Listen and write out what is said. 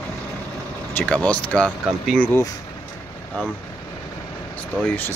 Ciekawostka kampingów. Tam stoi wszystko.